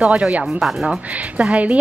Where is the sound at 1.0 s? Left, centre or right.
Right.